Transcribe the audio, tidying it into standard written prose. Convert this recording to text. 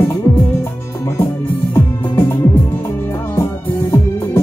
මටයි හැඟුණේ ආදරේ.